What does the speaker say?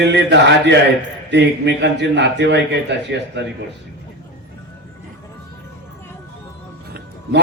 10 जे आहेत ते एकमेकांचे नातेवाईक आहेत अशी असणारी परिस्थिती.